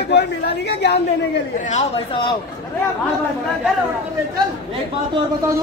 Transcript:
कोई मिला नहीं क्या ज्ञान देने के लिए? आओ भाई साहब आओ। अरे अपना धंधा कर, ऑटो ले चल। एक बात और बता दूं।